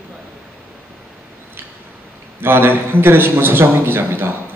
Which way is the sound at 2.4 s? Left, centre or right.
Right.